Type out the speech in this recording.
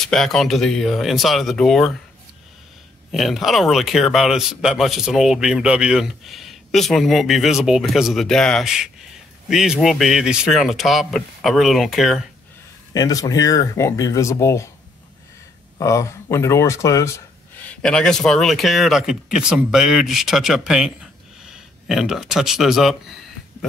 Back onto the inside of the door. And I don't really care about it that much. It's an old BMW, and this one won't be visible because of the dash. These will be, these three on the top, but I really don't care. And this one here won't be visible when the door is closed. And I guess if I really cared, I could get some Boge touch-up paint and touch those up.